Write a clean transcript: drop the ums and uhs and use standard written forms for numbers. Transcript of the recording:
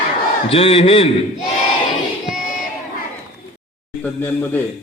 Jai Hind. तज्ञांमध्ये.